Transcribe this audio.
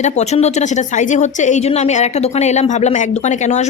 যেটা পছন্দ হচ্ছে না সেটা সাইজে হচ্ছে। এই জন্য আমি আর একটা দোকানে এলাম, ভাবলাম এক দোকানে কেন আসবো।